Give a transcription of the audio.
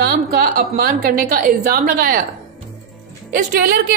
राम का अपमान करने का इल्जाम लगाया। इस ट्रेलर के